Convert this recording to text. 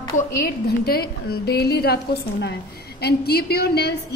आपको 8 घंटे डेली रात को सोना है। And keep your nails.